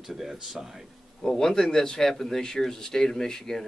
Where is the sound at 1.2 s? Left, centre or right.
Centre.